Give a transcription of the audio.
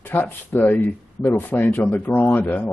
Touch the metal flange on the grinder.